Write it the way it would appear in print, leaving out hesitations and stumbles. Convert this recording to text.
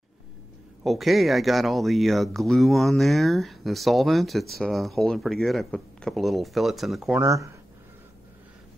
Okay, I got all the glue on there, the solvent. It's holding pretty good. I put a couple little fillets in the corner.